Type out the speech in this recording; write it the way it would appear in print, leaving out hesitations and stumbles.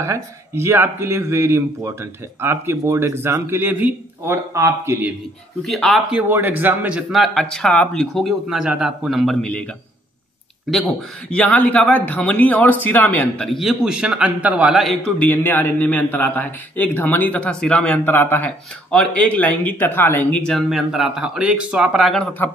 है, ये आपके लिए वेरी इंपॉर्टेंट है, आपके बोर्ड एग्जाम के लिए भी और आपके लिए भी, क्योंकि आपके बोर्ड एग्जाम में जितना अच्छा आप लिखोगे उतना ज्यादा आपको नंबर मिलेगा। देखो यहां लिखा हुआ है धमनी और सिरा में अंतर। ये क्वेश्चन अंतर वाला, एक तो डीएनए आरएनए में अंतर आता है, एक धमनी तथा सिरा में अंतर आता है, और एक लैंगिक तथा अलैंगिक जनन में अंतर आता है, और एक स्वपरागण तथा